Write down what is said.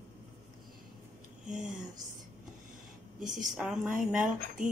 Yes. This is our my milk tea.